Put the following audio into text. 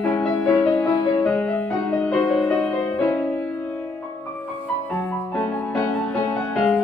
(no speech)